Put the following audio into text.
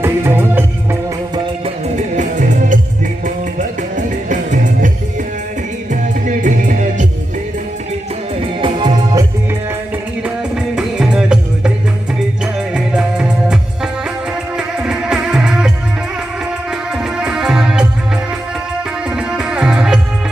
धीमो धीमो बगर धीमो बगर।